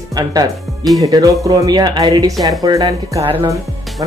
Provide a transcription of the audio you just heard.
అంటారు. ఈ హెటెరోక్రోమియా ఐరిడిస్ ఏర్పడడానికి కారణం మన